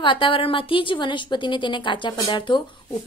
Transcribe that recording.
વાતાવરણમાંથી જ વનસ્પતિને તેને કાચા પદાર્થો.